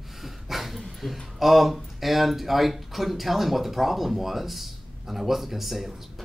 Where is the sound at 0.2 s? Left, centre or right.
Centre.